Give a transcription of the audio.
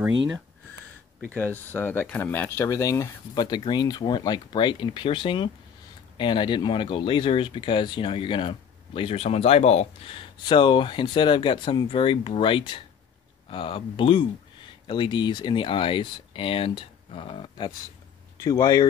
Green, because that kind of matched everything, but the greens weren't like bright and piercing, and I didn't want to go lasers because, you know, you're gonna laser someone's eyeball. So instead I've got some very bright blue LEDs in the eyes, and that's two wires.